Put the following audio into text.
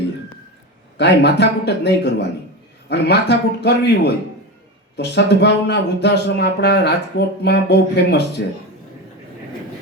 કાંઈ માથાકૂટ જ નહીં કરવાની. અને માથાકૂટ કરવી હોય તો સદભાવના વૃદ્ધાશ્રમ આપણા રાજકોટમાં બહુ ફેમસ છે.